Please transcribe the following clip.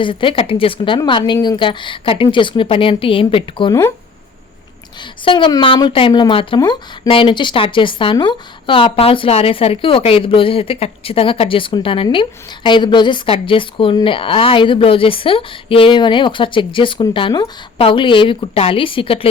అయితే కటింగ్ చేసుకుంటాను. మార్నింగ్ ఇంకా కటింగ్ చేసుకునే పని అంటూ ఏం పెట్టుకోను. సో ఇంకా మామూలు టైంలో మాత్రము 9 నుంచి స్టార్ట్ చేస్తాను. ఆ పాల్సులు ఆరేసరికి ఒక 5 బ్లౌజెస్ అయితే ఖచ్చితంగా కట్ చేసుకుంటానండి. 5 బ్లౌజెస్ కట్ చేసుకునే ఆ 5 బ్లౌజెస్ ఏవేవి అనేవి ఒకసారి చెక్ చేసుకుంటాను. పగులు ఏవి కుట్టాలి, సీకట్లో.